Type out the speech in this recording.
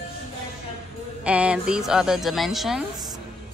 And these are the dimensions.